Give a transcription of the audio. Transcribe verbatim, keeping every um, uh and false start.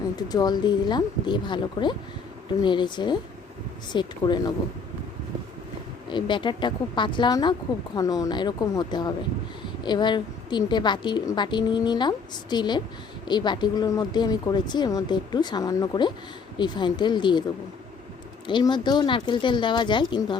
একটু জল দিয়ে দিলাম, দিয়ে ভালো করে একটু নেড়ে চেড়ে সেট করে নেব। এই ব্যাটারটা খুব পাতলাও না, খুব ঘনও না, এরকম হতে হবে। এবার তিনটে বাটি বাটি নিয়ে নিলাম স্টিলের। এই বাটিগুলোর মধ্যে আমি করেছি, এর মধ্যে একটু সামান্য করে রিফাইন তেল দিয়ে দেবো। এর মধ্যেও নারকেল তেল দেওয়া যায়, কিন্তু।